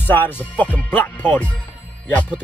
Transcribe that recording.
Side is a fucking block party. Yeah, I put the